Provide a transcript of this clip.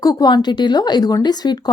ఎక్కువ క్వాంటిటీలో ఇదిగోండి స్వీట్.